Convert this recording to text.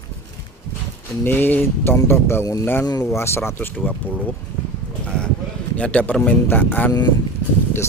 Ini contoh bangunan luas 120. Nah, ini ada permintaan.